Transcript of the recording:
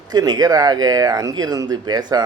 நிகராக அங்கிருந்து பேச.